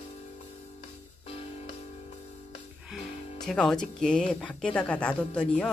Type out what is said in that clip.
제가 어저께 밖에다가 놔뒀더니요.